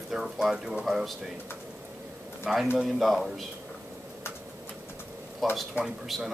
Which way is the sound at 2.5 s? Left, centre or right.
Centre.